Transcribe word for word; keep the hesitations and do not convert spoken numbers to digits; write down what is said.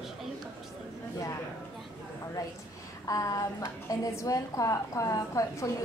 I look up to Simon. Yeah. Yeah. All right. Um, and as well kwa, kwa, kwa for you.